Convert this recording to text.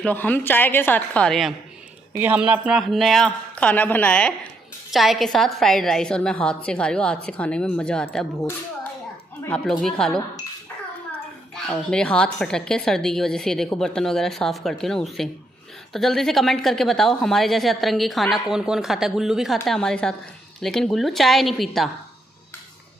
लो, हम चाय के साथ खा रहे हैं। ये हमने अपना नया खाना बनाया है, चाय के साथ फ्राइड राइस, और मैं हाथ से खा रही हूँ। हाथ से खाने में मज़ा आता है बहुत, आप लोग भी खा लो। और मेरे हाथ फट रखे हैं सर्दी की वजह से, ये देखो बर्तन वगैरह साफ़ करती हूँ ना उससे। तो जल्दी से कमेंट करके बताओ हमारे जैसे अतरंगी खाना कौन कौन खाता है। गुल्लू भी खाता है हमारे साथ, लेकिन गुल्लू चाय नहीं पीता।